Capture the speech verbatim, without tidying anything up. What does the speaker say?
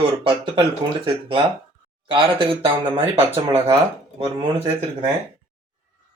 ஒரு பத்து பல் பூண்டு சேர்த்துக்கலாம். காரத்துக்கு தகுந்த மாதிரி பச்சை மிளகா ஒரு மூணு சேர்த்துருக்குறேன்.